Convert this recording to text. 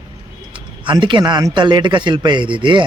అందుకేనా అంత లేటుగా సెల్ఫ్ అయ్యేది ఇది?